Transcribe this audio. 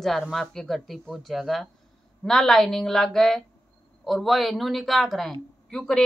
1000 में आपके घर तक पहुंच जाएगा, ना लाइनिंग लागे। और वो न्यू नी कहा करें, क्यूकर।